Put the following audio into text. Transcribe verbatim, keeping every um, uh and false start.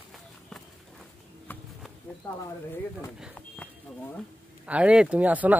আরে তুমি আসো না।